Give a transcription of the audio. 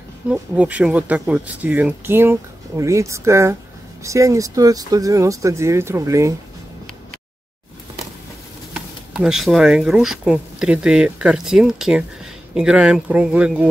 Ну, в общем, вот такой вот Стивен Кинг, Улицкая. Все они стоят 199 рублей. Нашла игрушку 3D картинки. Играем круглый год.